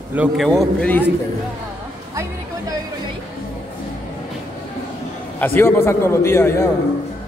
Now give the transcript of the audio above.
Lo que vos pediste. Ay, mire qué bonita me miro yo ahí. Así va a pasar todos los días allá, ¿va?